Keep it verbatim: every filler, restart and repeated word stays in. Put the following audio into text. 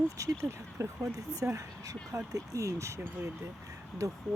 Вчителю приходиться шукати інші види доходу.